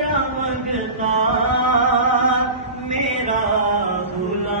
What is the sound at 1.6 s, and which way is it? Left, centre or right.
Music, right.